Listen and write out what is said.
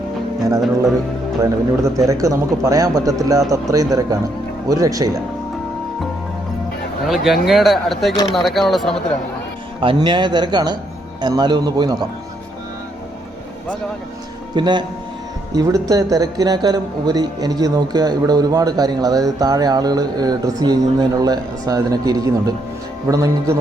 ഞാൻ അതിനുള്ളൊരു പറയുന്നത്. പിന്നെ ഇവിടുത്തെ തിരക്ക് നമുക്ക് പറയാൻ പറ്റത്തില്ലാത്ത അത്രയും തിരക്കാണ്, ഒരു രക്ഷയില്ല. ഞങ്ങൾ ഗംഗയുടെ അടുത്തേക്ക് ഒന്ന് നടക്കാനുള്ള ശ്രമത്തിലാണ്. അന്യായ തിരക്കാണ്, എന്നാലും ഒന്ന് പോയി നോക്കാം. പിന്നെ ഇവിടുത്തെ തിരക്കിനേക്കാളും ഉപരി എനിക്ക് നോക്കിയാൽ ഇവിടെ ഒരുപാട് കാര്യങ്ങൾ, അതായത് താഴെ ആളുകൾ ഡ്രസ്സ് ചെയ്യുന്നതിനുള്ള ഇതിനൊക്കെ ഇരിക്കുന്നുണ്ട്. ഇവിടെ നിങ്ങൾക്ക്.